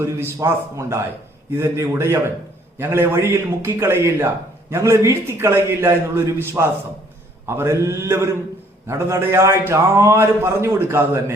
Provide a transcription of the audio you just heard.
ഒരു വിശ്വാസമുണ്ടായി. ഇതെന്റെ ഉടയവൻ ഞങ്ങളെ വഴിയിൽ മുക്കിക്കളയില്ല, ഞങ്ങളെ വീഴ്ത്തിക്കളയില്ല എന്നുള്ളൊരു വിശ്വാസം. അവരെല്ലാവരും നടനടയായിട്ട് ആരും പറഞ്ഞു കൊടുക്കാതെ തന്നെ.